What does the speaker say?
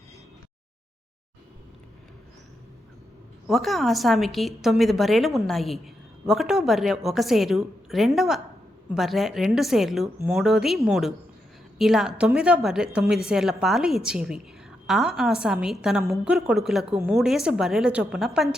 ఒక ఆసామికి 9 బర్రెలు ఉన్నాయి. ఒకటో బర్రె 1 సేరు, రెండవ బర్రె 2 సేర్లు, మూడోది 3. ఇలా తొమ్మిదో బర్రె 9 సేర్ల పాలు ఇచ్చేవి. ఆ ఆసామి తన ముగ్గురు కొడుకులకు 3 బర్రెల చొప్పున.